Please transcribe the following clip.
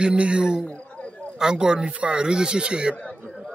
Di nuyu encore une fois réseaux sociaux yëpp.